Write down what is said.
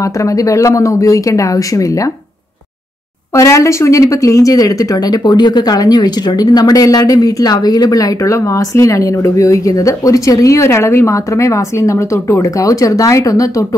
മാത്രം മതി, വെള്ളമൊന്നും ഉപയോഗിക്കേണ്ട ആവശ്യമില്ല. ഒരാളുടെ ഷൂ ഞാനിപ്പോൾ ക്ലീൻ ചെയ്തെടുത്തിട്ടുണ്ട്. അതിന്റെ പൊടിയൊക്കെ കളഞ്ഞു വെച്ചിട്ടുണ്ട്. ഇനി നമ്മുടെ എല്ലാവരുടെയും വീട്ടിൽ അവൈലബിൾ ആയിട്ടുള്ള വാസ്ലിനാണ് ഞാനിവിടെ ഉപയോഗിക്കുന്നത്. ഒരു ചെറിയൊരളവിൽ മാത്രമേ വാസ്ലിൻ നമ്മൾ തൊട്ട് കൊടുക്കാവൂ. ചെറുതായിട്ടൊന്ന് തൊട്ട്